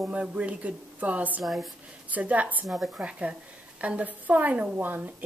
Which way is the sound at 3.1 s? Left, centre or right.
Centre.